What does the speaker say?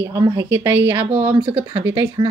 Omo hai khe tai abo amswk khe thamchi tai sana.